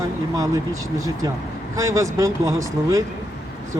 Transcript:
і мали вічне життя. Хай вас Бог благословить.